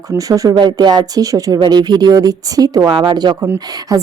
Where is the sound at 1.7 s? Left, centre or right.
Right.